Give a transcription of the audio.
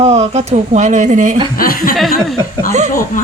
ก็ถูกหวยเลยทีนี้ เอาโชคมา